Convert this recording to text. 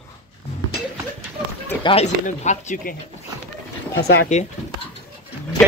तो गाइस ये लोग भाग चुके हैं फंसा के।